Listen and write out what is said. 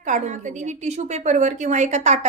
काढून कधीही टिश्यू पेपरवर किंवा एका ताटात.